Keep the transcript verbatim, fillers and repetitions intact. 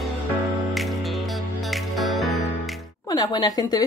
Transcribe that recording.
Buenas, buenas, gente.